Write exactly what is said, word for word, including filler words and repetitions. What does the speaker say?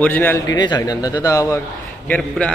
Originality नै छैन नि त त्यो त। अब के अरे पुरा।